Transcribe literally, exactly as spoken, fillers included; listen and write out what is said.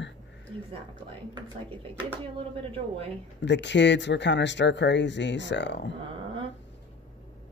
Exactly. It's like if it gives you a little bit of joy. The kids were kind of stir crazy, so. Uh-huh.